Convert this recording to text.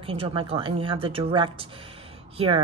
Archangel Michael, and you have the direct here.